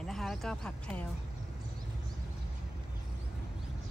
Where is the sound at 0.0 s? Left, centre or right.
Centre.